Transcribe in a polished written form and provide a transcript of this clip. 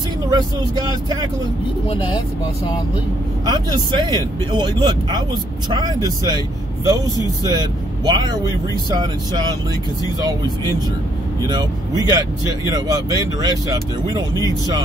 Seen the rest of those guys tackling? You the one that asked about Sean Lee. I'm just saying. Well, look, I was trying to say those who said, why are we re-signing Sean Lee? Because he's always injured. You know, we got, Vander Esch out there. We don't need Sean.